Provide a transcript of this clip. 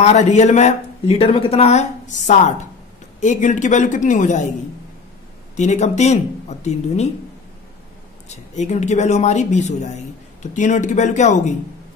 हमारा रियल में लीटर में कितना है 60, तो एक यूनिट की वैल्यू कितनी हो जाएगी, 3 एकम 3 और 3 दूनी 6, एक यूनिट की वैल्यू हमारी 20 हो जाएगी। तो 3 यूनिट की वैल्यू क्या होगी?